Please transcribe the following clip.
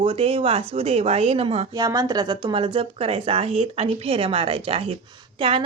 भगवते वासुदेवाय नमः या मंत्राचा तुम्हाला जप करायचा आहे आणि फेऱ्या मारायच्या आहेत.